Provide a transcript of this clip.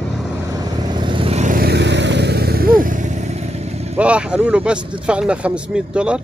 راح قالوا له بس تدفع لنا 500 دولار.